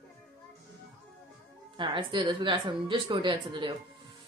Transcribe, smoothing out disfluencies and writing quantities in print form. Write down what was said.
Alright, let's do this. We got some disco dancing to do.